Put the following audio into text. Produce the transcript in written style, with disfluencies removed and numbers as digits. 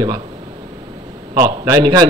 吗？好，来，你看。